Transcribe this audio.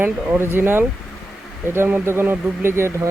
Original, এটার মধ্যে কোনো ডুপ্লিকেট হয়।